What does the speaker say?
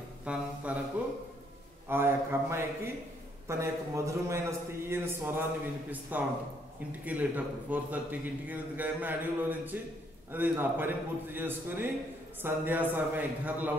తనకు ఆ యొక్క అమ్మాయికి తన యొక్క మధురమైన తీయని స్వరాన్ని వినిపిస్తూ ఉంటుంది. ఇంటికి వెళ్ళేటప్పుడు 4:30కి ఇంటికి వెళ్తే అమ్మాయి అడవిలో నుంచి అది నా పని పూర్తి చేసుకుని సంధ్యా సమయం ఘర్.